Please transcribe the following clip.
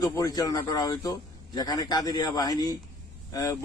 পরিচালনা করা হতো, যেখানে কাদেরিয়া বাহিনী।